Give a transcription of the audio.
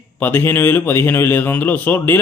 15,000, 15,500. So.